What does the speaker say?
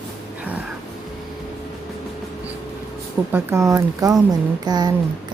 ค่ะ อุปกรณ์ก็เหมือนกัน